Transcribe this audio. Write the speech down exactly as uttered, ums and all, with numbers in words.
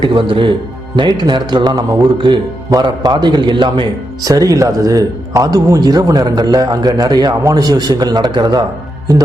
வீட்டுக்கு வந்துரு. நைட்டு நேரத்துலலாம் நம்ம ஊருக்கு வர பாதைகள் எல்லாமே சரியில்லாதது. அதுவும் இரவு நேரங்களில் அங்கே நிறைய அமானுஷ்ய விஷயங்கள் நடக்கிறதா இந்த.